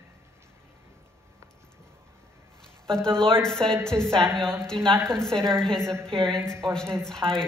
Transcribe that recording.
But the Lord said to Samuel, "Do not consider his appearance or his height,